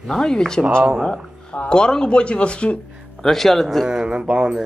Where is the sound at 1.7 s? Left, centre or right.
Centre.